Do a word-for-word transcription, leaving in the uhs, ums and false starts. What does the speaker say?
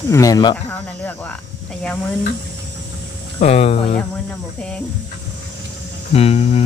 แม่นบ่ ทางเฮาน่ะเลือกว่าแต่ยามึน เออ พอยามึนน่ะบ่แพง อืม